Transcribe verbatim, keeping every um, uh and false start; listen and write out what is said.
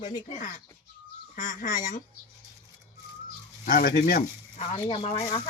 แบบนี้คือหา หาหาหยัง หาอะไรพรีเมียม เอาอันนี้อย่ามาไว้เอา